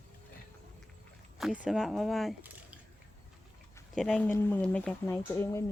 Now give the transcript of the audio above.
วิศวะว่าจะได้เงินหมื่นมาจากไหนตัวเองไม่มี